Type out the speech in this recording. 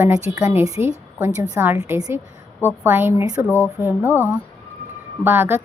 Chicken వేసి కొంచెం salt వేసి ఒక 5 మినిట్స్ లో ఫ్లేమ్లో బాగా.